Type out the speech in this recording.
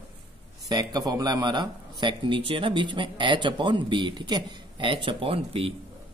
सेक का फॉर्मूला हमारा, सेक नीचे है ना बीच में, h upon B, ठीक है, h upon B.